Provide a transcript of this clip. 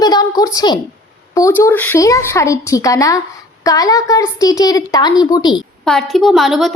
নিবেদন করছেন পুজোর সেরা শাড়ির ঠিকানা কালাকার স্ট্রিটের তানি বুটিক। পার্থিব মানবতা।